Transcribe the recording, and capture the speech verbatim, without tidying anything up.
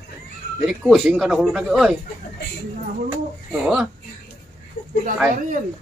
Jadi kusing kana huluna ge euy. Hulu. Heeh. Udah.